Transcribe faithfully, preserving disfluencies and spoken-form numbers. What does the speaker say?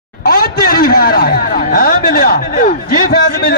آ تیری خیر آئے ہے ملیا جی فیض ملیا۔